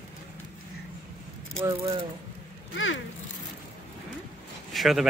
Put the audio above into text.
Whoa, whoa. Show the